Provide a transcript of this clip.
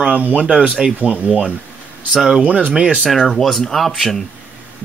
From Windows 8.1. So Windows Media Center was an option.